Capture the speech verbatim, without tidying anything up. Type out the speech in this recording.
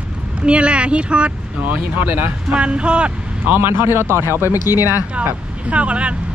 เนี่ยแหละฮีทอด อ๋อหินทอดเลยนะ มันทอด อ๋อมันทอดที่เราต่อแถวไปเมื่อกี้นี่นะครับ กินข้าวก่อนแล้วกัน